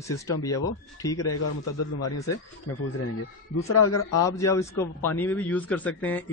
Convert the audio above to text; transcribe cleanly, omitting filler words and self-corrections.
System भी है वो ठीक रहेगा और मुतअद्दिद बीमारियों से महफूज रहेंगे। दूसरा, अगर आप जो है इसको पानी में भी यूज़ कर सकते हैं।